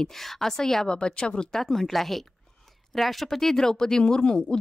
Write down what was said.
असं याबाबतच्या वृत्तात म्हटलं आहे. राष्ट्रपती द्रौपदी मुर्मू.